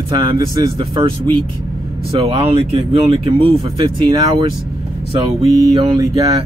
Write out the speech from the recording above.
Time. This is the first week, so we only can move for 15 hours. So we only got